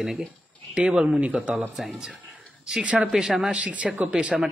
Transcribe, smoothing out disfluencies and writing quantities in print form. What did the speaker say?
कि टेबल मुनिको तलब चाहिन्छ। शिक्षण पेसामा, शिक्षकको पेसामा।